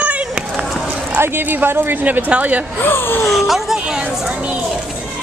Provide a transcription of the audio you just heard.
I gave you Vital Region of Italia. Oh, that was me.